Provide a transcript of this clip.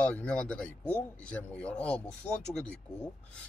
유명한 데가 있고, 이제 뭐 여러 뭐 수원 쪽에도 있고.